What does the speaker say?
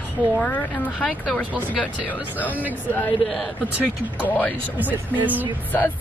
Tour and the hike that we're supposed to go to, so I'm excited. I'll take you guys with me.